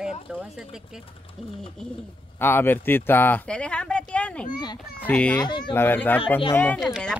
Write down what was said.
Entonces, ¿de qué? Ah, Bertita. ¿Ustedes hambre tienen? Sí, la verdad, pues no. ¿Verdad?